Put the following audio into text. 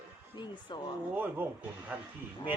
วิ่งสอง โอ้ยวงกลมทันทีเม็ด